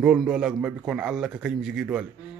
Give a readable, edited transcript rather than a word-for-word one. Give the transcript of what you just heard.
Ndol ndolagu mabɓe, kono Allah ko kañum jogui doole.